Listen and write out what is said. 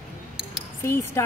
See,